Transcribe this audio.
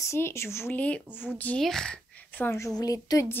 Aussi, je voulais vous dire, enfin je voulais te dire.